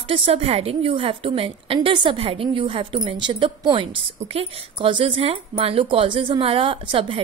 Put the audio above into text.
After subheading you have to under subheading you have to mention the points. Okay, causes हैं, मान लो causes हमारा सब।